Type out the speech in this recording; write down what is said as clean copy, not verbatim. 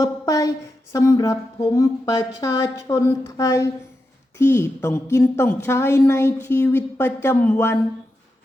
ไปสำหรับผมประชาชนไทย ที่ต้องกินต้องใช้ในชีวิตประจำวัน